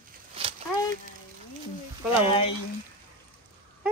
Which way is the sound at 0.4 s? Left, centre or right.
Centre.